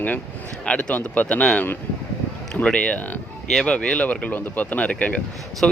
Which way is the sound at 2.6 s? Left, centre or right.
Centre.